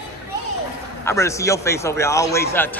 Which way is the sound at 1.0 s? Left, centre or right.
Centre.